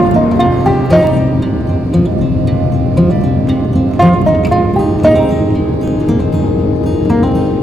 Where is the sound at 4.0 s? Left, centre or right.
Centre.